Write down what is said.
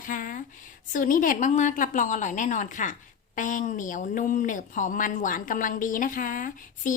คะ สูตรนี้เด็ดมากๆรับรองอร่อยแน่นอนค่ะ แป้งเหนียวนุ่มเหนึบหอมมันหวานกำลังดีนะคะสี